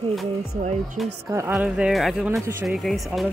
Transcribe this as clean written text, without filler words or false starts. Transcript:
Okay guys, so I just got out of there. I just wanted to show you guys all of